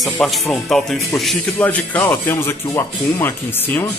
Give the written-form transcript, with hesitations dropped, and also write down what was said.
Essa parte frontal também ficou chique. Do lado de cá, ó, temos aqui o Akuma aqui em cima.